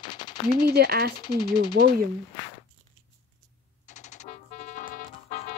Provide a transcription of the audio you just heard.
You need to ask me your William.